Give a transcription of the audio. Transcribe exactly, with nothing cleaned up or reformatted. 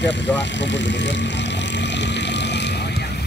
Siap berdoa kumpul begitu.